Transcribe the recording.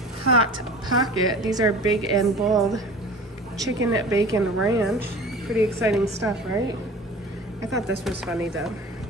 Hot Pocket. These are big and bold chicken bacon ranch. Pretty exciting stuff, right? I thought this was funny though.